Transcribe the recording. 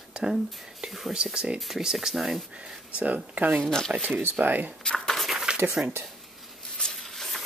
10, 2, 4, 6, 8, 3, 6, 9. So counting not by twos, by different.